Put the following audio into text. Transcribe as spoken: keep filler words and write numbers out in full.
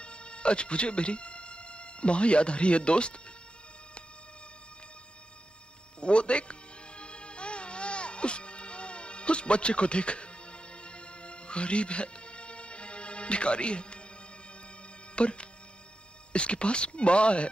आज मुझे मेरी माँ याद आ रही है दोस्त। वो देख, उस उस बच्चे को देख, गरीब है, भिखारी है, पर इसके पास माँ है।